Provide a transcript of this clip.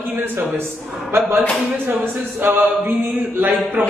Email service. By bulk email services, we mean like